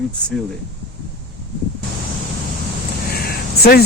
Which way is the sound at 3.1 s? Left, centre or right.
Left.